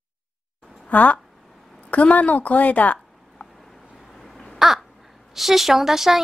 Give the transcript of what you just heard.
あ、熊の声だ。啊，是熊的声。